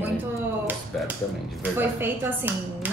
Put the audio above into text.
Muito. Eu espero também, de verdade. Foi feito assim,